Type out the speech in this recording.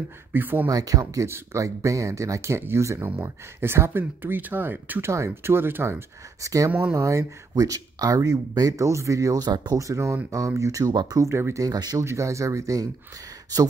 Before my account gets like banned and I can't use it no more. It's happened three times, two times, two other times. ScamOnline, which I already made those videos. I posted on YouTube. I proved everything. I showed you guys everything. So